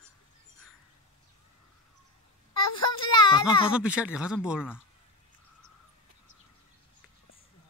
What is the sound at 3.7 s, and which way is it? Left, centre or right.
A man's voice, centre.